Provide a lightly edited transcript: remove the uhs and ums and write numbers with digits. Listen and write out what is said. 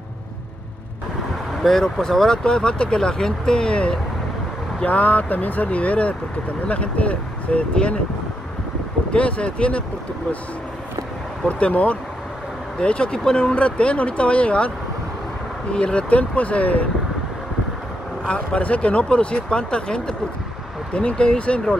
Pero pues ahora todavía falta que la gente ya también se libere, porque también la gente se detiene. ¿Por qué se detiene? Porque pues por temor. De hecho aquí ponen un retén, ahorita va a llegar. Y el retén pues parece que no, pero sí espanta gente porque tienen que irse enrolando.